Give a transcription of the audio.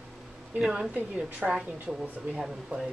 You know, I'm thinking of tracking tools that we have in place.